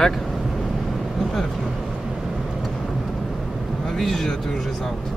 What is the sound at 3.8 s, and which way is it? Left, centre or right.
Speech, centre.